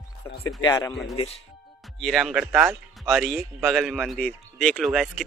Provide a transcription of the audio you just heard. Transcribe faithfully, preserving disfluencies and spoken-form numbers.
सबसे प्यारा मंदिर ये रामगढ़ ताल और ये बगल में मंदिर देख लो गाइस।